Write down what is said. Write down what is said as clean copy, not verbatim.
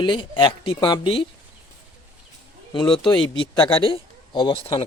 একটি পাপড়ির মূলত এই বৃত্তাকারে অবস্থান।